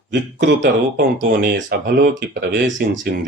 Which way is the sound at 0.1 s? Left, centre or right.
Right.